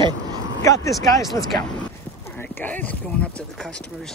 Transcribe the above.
Okay, got this, guys. Let's go. All right, guys, going up to the customer's.